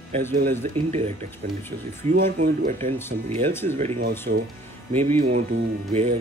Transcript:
As well as the indirect expenditures. If you are going to attend somebody else's wedding also, maybe you want to wear